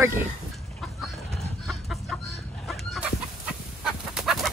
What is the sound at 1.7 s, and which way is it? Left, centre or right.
Chicken, centre.